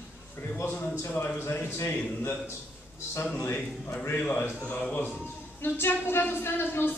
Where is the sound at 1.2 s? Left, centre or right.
Left.